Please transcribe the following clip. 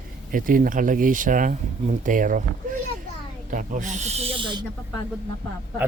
Ito yung nakalagay sa Montero. Tapos Si Kuya Guard, napapagod na papa.